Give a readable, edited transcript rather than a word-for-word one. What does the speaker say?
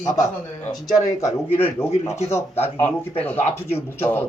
봐봐. 임파선을. 진짜라니까 여기를 이렇게 해서 나중에 이렇게 빼는 거. 너 아프지 뭉쳤어.